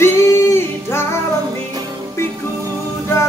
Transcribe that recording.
Di dalam mimpiku.